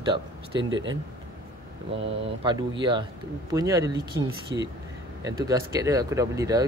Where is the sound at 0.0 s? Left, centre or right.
Centre.